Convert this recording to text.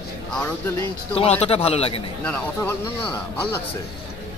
Hour of the Lynx তো তোমার অতটা ভালো লাগে নাই? না না, অত ভালো না, না না, ভালো লাগছে।